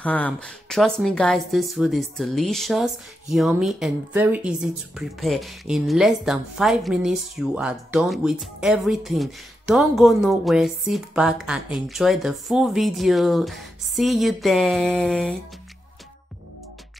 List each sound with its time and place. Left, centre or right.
0.0 s a woman's voice: centre